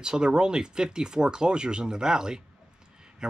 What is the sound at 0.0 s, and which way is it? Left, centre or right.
Speech, right.